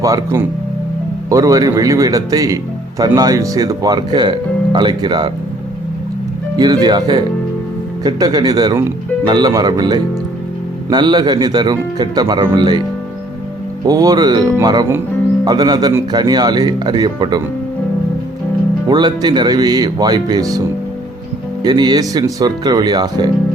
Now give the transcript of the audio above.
பார்க்கும் ஒருவரின் வெளிவேடத்தை தன்னாய்வு செய்து பார்க்க அழைக்கிறார். இறுதியாக, கெட்ட கனிதரும் நல்ல மரமில்லை, நல்ல கனிதரும் கெட்ட மரமில்லை. ஒவ்வொரு மரமும் அதனதன் கனியாலே அறியப்படும். உள்ளத்தின் நிறைவையே வாய் பேசும் என் இயேசுவின் சொற்கள் வழியாக.